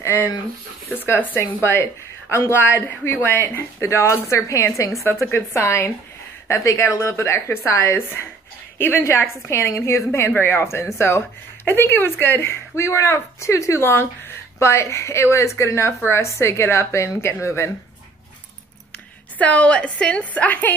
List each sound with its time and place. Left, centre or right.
0.0 s a woman's voice: left
5.2 s a woman's voice: left
19.3 s a woman's voice: centre